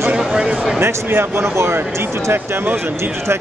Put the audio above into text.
Next, we have one of our DeepDetect demos, and DeepDetect